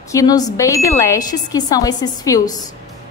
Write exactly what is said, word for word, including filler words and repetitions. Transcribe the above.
Aqui nos Baby Lashes, que são esses fios.